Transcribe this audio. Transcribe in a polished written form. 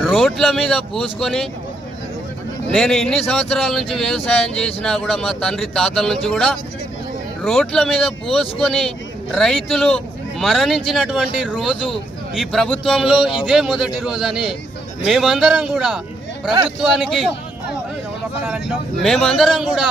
రోడ్ల మీద పూసుకొని నేను ఇన్ని సంవత్సరాల నుంచి వ్యవసాయం చేసినా కూడా మా తండ్రి తాతల నుంచి కూడా రోడ్ల మీద పోసుకొని రైతులు మరణించినటువంటి రోజు ఈ ప్రభుత్వంలో ఇదే మొదటి రోజు అని మేమందరం కూడా ప్రభుత్వానికి మేమందరం కూడా.